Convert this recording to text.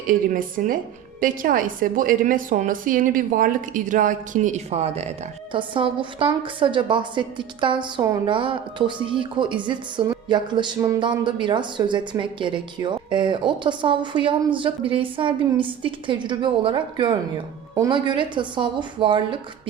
Erimesini, beka ise bu erime sonrası yeni bir varlık idrakini ifade eder. Tasavvuftan kısaca bahsettikten sonra Toshihiko Izutsu'nun yaklaşımından da biraz söz etmek gerekiyor. O tasavvufu yalnızca bireysel bir mistik tecrübe olarak görmüyor. Ona göre tasavvuf varlık,